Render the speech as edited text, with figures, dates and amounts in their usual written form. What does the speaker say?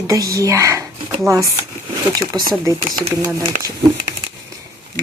Дає клас. Хочу посадити собі на дачі.